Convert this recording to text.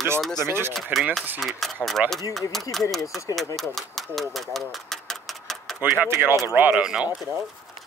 Let me just keep hitting this to see how rough. If you keep hitting it, it's just going to make a hole. Like I don't. Well, you have to get all the rod out, no? Knock it out.